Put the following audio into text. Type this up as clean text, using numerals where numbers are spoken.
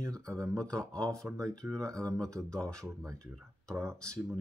Edhe më të afërt ndaj tyre, edhe më të dashur ndaj tyre. Pra, silluni.